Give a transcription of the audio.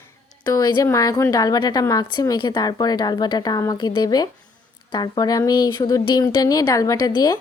তো এই যে মা এখন ডাল বাটাটা মাখছে, মেখে তারপরে ডাল বাটাটা আমাকে দেবে। তারপরে আমি শুধু ডিমটা নিয়ে ডাল বাটা দিয়ে।